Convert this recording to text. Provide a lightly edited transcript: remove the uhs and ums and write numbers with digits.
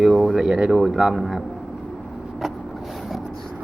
วิวละเอียดให้ดูอีกรอบนึงครับ